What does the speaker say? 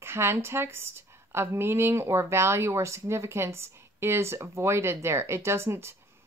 Context of meaning or value or significance is voided there. It doesn't.